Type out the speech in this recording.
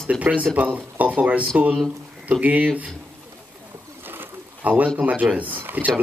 The principal of our school to give a welcome address. Teacher.